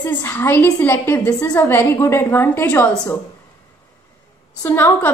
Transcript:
Is highly selective. This is a very good advantage also. So now